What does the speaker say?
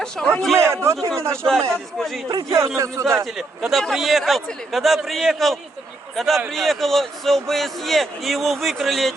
Где Вот мэр, вот будут именно что мэр. наблюдатели, скажите, где Приперся сюда. Наблюдатели? Когда приехал с ОБСЕ и его выкрали.